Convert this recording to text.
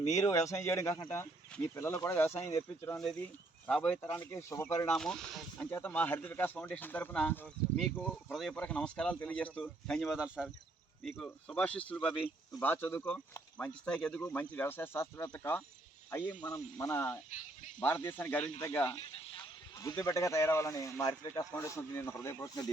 మీరు వ్యవసాయం చేయడం కాకుండా మీ పిల్లలు కూడా వ్యవసాయం నేర్పించడం అనేది రాబోయే తరానికి శుభపరిణామం. అంచేత మా హరిత వికాస్ ఫౌండేషన్ తరఫున మీకు హృదయపూర్వక నమస్కారాలు తెలియజేస్తూ ధన్యవాదాలు సార్. మీకు శుభాశిస్సులు బాబీ. నువ్వు బాగా చదువుకో, మంచి స్థాయికి ఎదుగు, మంచి వ్యవసాయ శాస్త్రవేత్తగా అయ్యి మనం మన భారతదేశాన్ని గర్వించదగ్గ బుద్ధి బిడ్డగా తయారవ్వాలని మా హరిత వికాస్ ఫౌండేషన్ నేను హృదయపూర్వకంగా.